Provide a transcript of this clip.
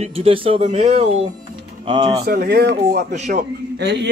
Do they sell them here or do you sell here or at the shop?